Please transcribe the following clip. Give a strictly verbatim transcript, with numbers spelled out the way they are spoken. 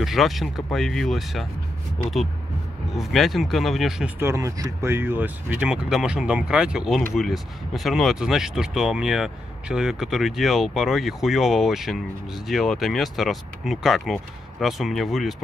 Ржавчинка появилась. Вот тут вмятинка на внешнюю сторону чуть появилась. Видимо, когда машину домкратил, он вылез. Но все равно это значит то, что мне человек, который делал пороги, хуёво очень сделал это место. Раз, ну как, ну, раз у меня вылез.